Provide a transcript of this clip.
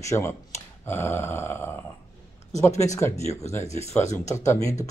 Chama? Os batimentos cardíacos, né? Eles fazem um tratamento.